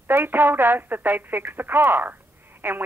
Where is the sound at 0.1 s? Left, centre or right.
Right.